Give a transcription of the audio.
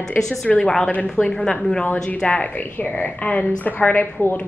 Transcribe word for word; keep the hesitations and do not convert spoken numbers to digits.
It's just really wild. I've been pulling from that Moonology deck right here, and the card I pulled